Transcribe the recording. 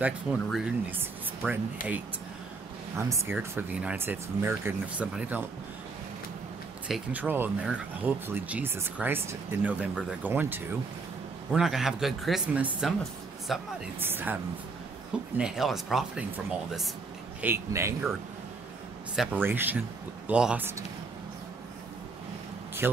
Disrespectful and rude, and he's spreading hate. I'm scared for the United States of America, and if somebody don't take control, and they're hopefully Jesus Christ in November they're going to, we're not going to have a good Christmas. Somebody's having, who in the hell is profiting from all this hate and anger, separation, lost, killing?